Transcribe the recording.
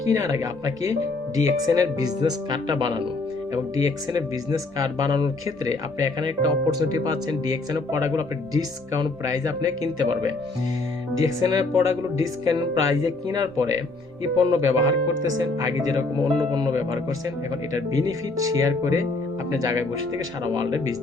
কেনার আগে আপনাকে ডিএক্সএন এর বিজনেস কার্ডটা বানানো এবং ডিএক্সএন এর বিজনেস কার্ড বানানোর ক্ষেত্রে আপনি এখানে একটা অপরচুনিটি পাচ্ছেন। ডিএক্সএন এর প্রোডাক্টগুলো আপনি ডিসকাউন্ট প্রাইসে আপনি কিনতে পারবেন। ডিএক্সএন এর প্রোডাক্টগুলো ডিসকাউন্ট প্রাইসে কেনার পরে এই পণ্য ব্যবহার করতেছেন, আগে যেরকম অন্য পণ্য ব্যবহার করছেন, এখন এটার বেনিফিট শেয়ার করে আপনি জায়গায় বসে থেকে সারা ওয়ার্ল্ডে বিজনেস।